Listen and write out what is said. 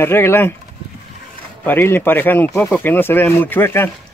Regla para ir emparejando un poco, que no se vea muy chueca.